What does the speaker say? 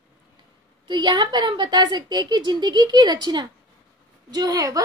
तो यहाँ पर हम बता सकते हैं कि जिंदगी की रचना जो है वह।